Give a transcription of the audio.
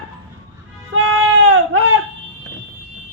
सावधान।